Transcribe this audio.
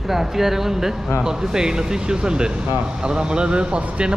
Scratch കാര്യങ്ങളുണ്ട്, കുറച്ച് ഫെയിനസ് issues ഉണ്ട്. അപ്പൊ നമ്മളത് ഫസ്റ്റ് തന്നെ.